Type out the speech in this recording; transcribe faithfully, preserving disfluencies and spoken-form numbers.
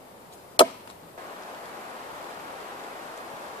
(no speech)